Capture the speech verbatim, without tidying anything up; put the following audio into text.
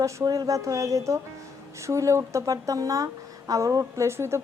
শরীর ব্যথা হয়ে যেত, শুইলে উঠতে পারতাম না, আবার উঠলে শুইতে।